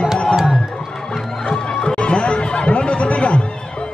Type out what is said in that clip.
Ya, ronde ketiga.